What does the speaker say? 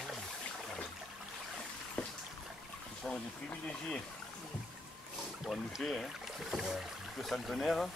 Nous sommes des privilégiés pour un hein. Ouais. Quelques centenaires.